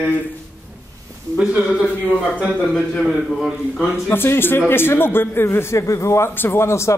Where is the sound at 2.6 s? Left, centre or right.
Centre.